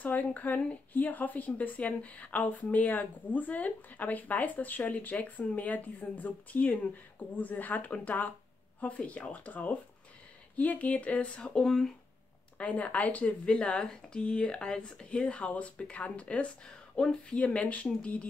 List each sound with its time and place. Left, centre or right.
0.0 s speech: left
11.6 s speech: centre
12.5 s speech: left